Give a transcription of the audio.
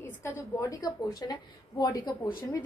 इसका जो बॉडी का पोर्शन है, बॉडी का पोर्शन भी।